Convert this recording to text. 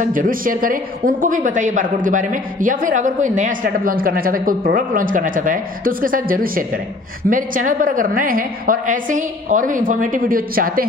जरूर शेयर करें, उनको भी बताइए बारकोड के बारे में, या फिर अगर कोई नया स्टार्टअप लॉन्च करना चाहता है, कोई प्रोडक्ट लॉन्च करना चाहता है तो उसके साथ जरूर शेयर करें। मेरे चैनल पर अगर नए हैं और ऐसे ही और भी इंफॉर्मेटिव वीडियो चाहते